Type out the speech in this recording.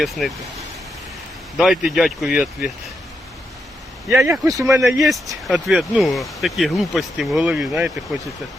Пояснити. Дайте дядькові ответ. Я якось у мене є ответ, ну, такі глупості в голові, знаєте, хочеться.